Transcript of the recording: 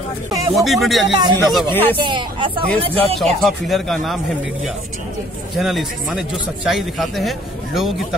गोदी मीडिया जी, सीधा सवाल। देश का चौथा पिलर का नाम है मीडिया, जर्नलिस्ट, माने जो सच्चाई दिखाते हैं लोगों की।